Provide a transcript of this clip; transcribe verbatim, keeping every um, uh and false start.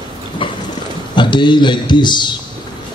A day like this.